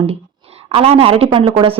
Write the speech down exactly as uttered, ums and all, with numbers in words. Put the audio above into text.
అలానే అరటి పండ్లు కూడా.